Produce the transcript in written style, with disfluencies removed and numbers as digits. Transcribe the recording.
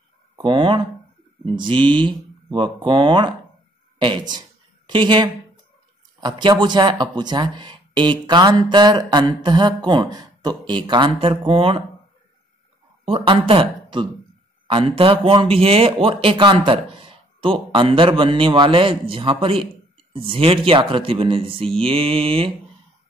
कोण जी व कोण एच। ठीक है, अब क्या पूछा है? अब पूछा है एकांतर अंतः कोण। तो एकांतर कोण और अंतः, तो अंतः कोण भी है और एकांतर, तो अंदर बनने वाले जहां पर ये जेड की आकृति बने, जैसे ये।